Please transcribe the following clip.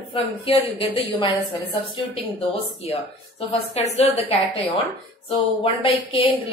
From here you get the U minus value, substituting those here. So first consider the cation. So 1 by K into